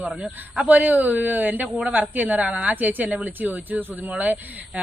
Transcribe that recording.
പറഞ്ഞു. അപ്പോൾ ഒരു എന്റെ കൂടെ വർക്ക് ചെയ്യുന്ന ഒരാളാണ്, ആ ചേച്ചി എന്നെ വിളിച്ച് ചോദിച്ചു, സുതിമോളെ